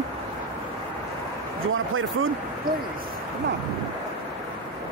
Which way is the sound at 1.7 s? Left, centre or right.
Right.